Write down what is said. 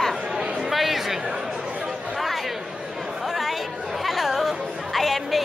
Amazing. Hi. All right. Hello. I am